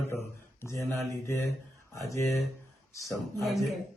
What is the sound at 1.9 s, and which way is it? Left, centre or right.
Speech, left.